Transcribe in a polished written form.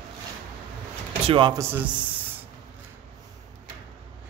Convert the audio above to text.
Two offices.